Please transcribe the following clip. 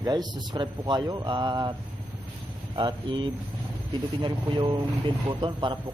Guys, subscribe po kayo at pindutin niyo rin po yung bell button para po.